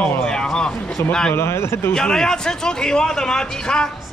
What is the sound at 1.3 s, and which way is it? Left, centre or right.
Speech, left.